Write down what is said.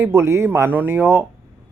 বলি, মাননীয়।